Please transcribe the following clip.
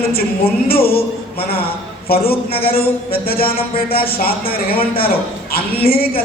నుంచి ముందు మన ఫరూక్ నగరు, పెద్ద జానంపేట, షాద్ నగర్ ఏమంటారో అన్నీ.